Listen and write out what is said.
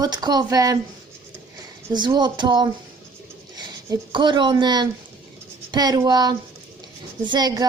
Podkowę, złoto, koronę, perła, zegar.